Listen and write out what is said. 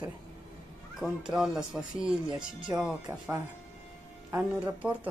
Controlla sua figlia, ci gioca, fa. Hanno un rapporto.